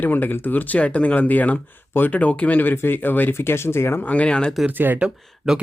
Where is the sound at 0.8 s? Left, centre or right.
Left.